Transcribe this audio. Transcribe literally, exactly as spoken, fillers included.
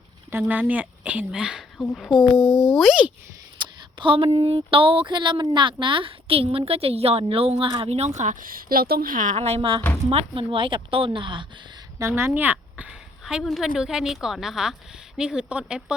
ดังนั้นเนี่ยเห็นไหมโอ้โหย พอมันโตขึ้นแล้วมันหนักนะ กิ่งมันก็จะหย่อนลงอะค่ะพี่น้องค่ะ เราต้องหาอะไรมามัดมันไว้กับต้นนะคะ ดังนั้นเนี่ย ให้เพื่อนๆดูแค่นี้ก่อนนะคะ นี่คือต้นแอปเปิล